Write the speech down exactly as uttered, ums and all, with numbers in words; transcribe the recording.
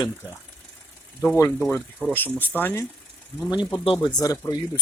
Доволі доволі таки хорошому стані. Ну, мені подобається, зараз проїдусь.